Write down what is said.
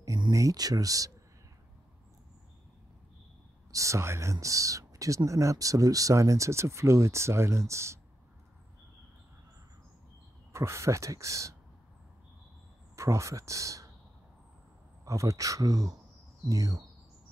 In nature's silence, which isn't an absolute silence, it's a fluid silence. Prophetics, prophets of a true new.